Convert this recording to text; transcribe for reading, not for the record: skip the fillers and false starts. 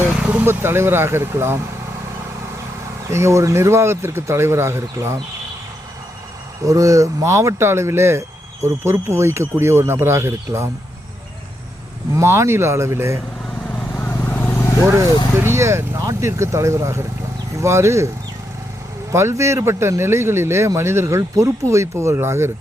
குடும்பத் தலைவராக இருக்கலாம், நீங்கள் ஒரு நிர்வாகத்திற்கு தலைவராக இருக்கலாம், ஒரு மாவட்ட அளவிலே ஒரு பொறுப்பு வகிக்கக்கூடிய ஒரு நபராக இருக்கலாம், மாநில அளவிலே ஒரு பெரிய நாட்டிற்கு தலைவராக இருக்கலாம். இவ்வாறு பல்வேறுபட்ட நிலைகளிலே மனிதர்கள் பொறுப்பு வைப்பவர்களாக.